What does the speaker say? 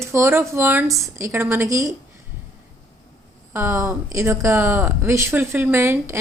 Four of wands ఇక్కడ మనకి ఇదొక విష్ ఫుల్ఫిల్మెంట్.